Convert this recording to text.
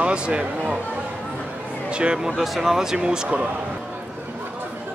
Ćemo da se nalazimo uskoro.